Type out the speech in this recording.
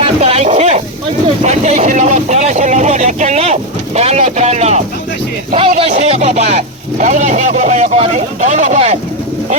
80, 85, 90, 1390, 91, 92, 93, 1401 रुपये, 1401 रुपये, 1 वार, 2 रुपये.